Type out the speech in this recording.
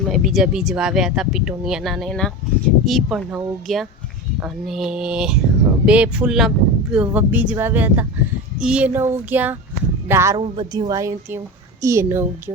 મેં બીજા બીજ વાવ્યા હતા પીટોનિયાના ને એના, એ પણ ન ઉગ્યા. અને બે ફૂલના બીજ વાવ્યા હતા, એ ન ઉગ્યા. ડારું બધું વાવ્યું ત્યાં, એ ન ઉગ્યું.